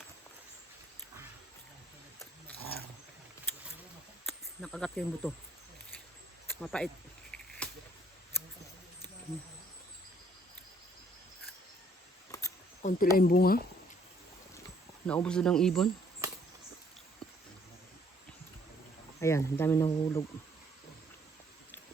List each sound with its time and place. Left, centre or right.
4.3 s speech: centre
6.6 s a sound: centre
12.8 s speech: left
15.0 s speech: centre
19.2 s speech: centre